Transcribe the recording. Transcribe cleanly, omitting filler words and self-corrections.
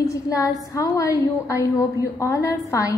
Class, how are you? I hope you all are fine.